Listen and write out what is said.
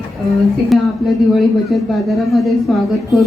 आपल्या दिवाळी बचत बाजारामध्ये स्वागत करू.